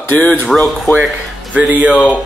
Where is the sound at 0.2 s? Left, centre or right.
Left.